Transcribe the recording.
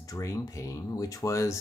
Drain Pane, which was